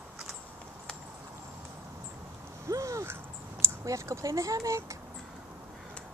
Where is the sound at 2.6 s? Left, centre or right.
Right.